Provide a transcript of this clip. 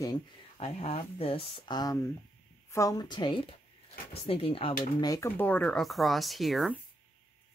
I have this foam tape. I was thinking I would make a border across here.